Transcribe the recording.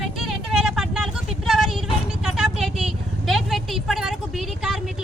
పెట్టి 2014 ఫిబ్రవరి 28 cut off date పెట్టి ఇప్పటి వరకు బీడీ కార్మికులు.